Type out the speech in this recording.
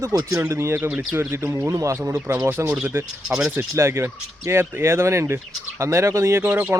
കൊച്ചിനുണ്ട് നീയൊക്കെ വിളിച്ചു വരുത്തിയിട്ട് 3 മാസം കൊണ്ട് പ്രൊമോഷൻ കൊടുത്തിട്ട് അവനെ സെറ്റിലാക്കിയവൻ ഏതവനുണ്ട്? അന്നേരമൊക്കെ നീയൊക്കെ ഓരോ കൊണ.